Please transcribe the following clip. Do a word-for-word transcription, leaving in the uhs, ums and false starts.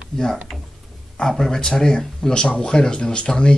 Ya aprovecharé los agujeros de los tornillos.